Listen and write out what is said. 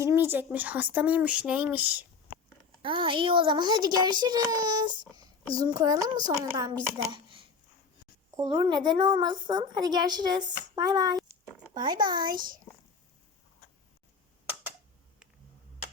Girmeyecekmiş. Hasta mıymış neymiş? Aa, iyi o zaman, hadi görüşürüz. Zoom koyalım mı sonradan biz de? Olur, neden olmasın. Hadi görüşürüz. Bay bay. Bay bay.